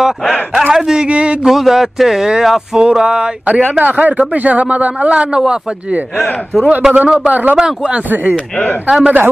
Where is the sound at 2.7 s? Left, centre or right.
Centre.